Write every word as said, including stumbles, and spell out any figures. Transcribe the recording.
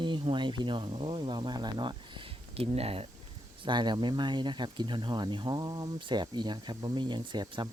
ห่วยพี่น้องโอ้ยเว้ามาแล้วเนาะ กินเอ่อ สายแล้วใหม่ๆนะครับ กินร้อนๆนี่หอมแซ่บอีหยังครับบ่มีหยังแซ่บส่ำ